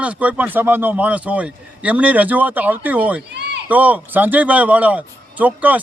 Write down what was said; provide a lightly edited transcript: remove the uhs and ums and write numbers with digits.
કોઈ પણ સમાજનો માણસ હોય, એમની રજૂઆત આવતી હોય તો સંજયભાઈ વાળા ચોક્કસ.